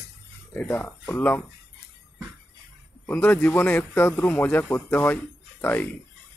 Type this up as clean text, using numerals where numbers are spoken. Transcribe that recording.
এটা করলাম। বন্ধুরা, জীবনে একটু আধটু মজা করতে হয়, তাই।